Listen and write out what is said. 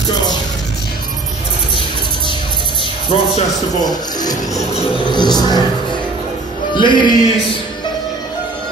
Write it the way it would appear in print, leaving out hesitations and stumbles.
Go. Rock Festival. Ladies.